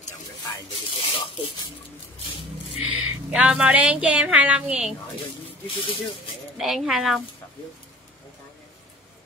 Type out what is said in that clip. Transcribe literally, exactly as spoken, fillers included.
Rồi màu đen cho em hai mươi lăm ngàn. Đen hai mươi lăm.